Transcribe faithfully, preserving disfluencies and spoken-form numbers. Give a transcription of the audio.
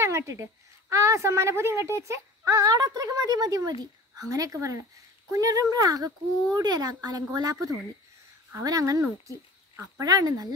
അങ്ങോട്ടിട്ട്, ആ സമ്മാനപ്പൊതി ഇങ്ങോട്ട് വെച്ച്, ആ അവിടെ അത്രയ്ക്ക് മതി മതി മതി അങ്ങനെയൊക്കെ പറയണേ. കുഞ്ഞുറുമ്പ് ആകെ കൂടി അല അലങ്കോലാപ്പ് തോന്നി. അവൻ അങ്ങനെ നോക്കി. അപ്പോഴാണ് നല്ല